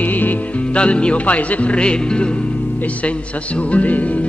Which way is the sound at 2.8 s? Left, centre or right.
Left.